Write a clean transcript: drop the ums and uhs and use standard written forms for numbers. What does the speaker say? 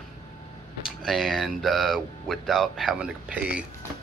And without having to pay